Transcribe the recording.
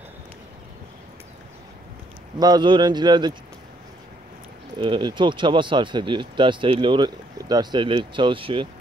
Bazı öğrenciler de çok çaba sarf ediyor. Dersleriyle çalışıyor.